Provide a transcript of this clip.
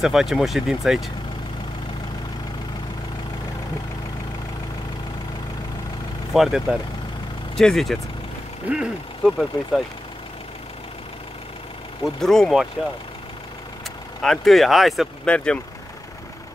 Să facem o ședință aici. Foarte tare. Ce ziceți? Super peisaj. Cu drumul așa. Antâia, hai să mergem.